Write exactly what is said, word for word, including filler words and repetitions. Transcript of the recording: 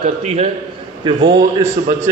करती है कि वो इस बच्चे।